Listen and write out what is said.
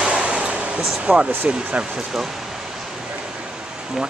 This is part of the city of San Francisco. More.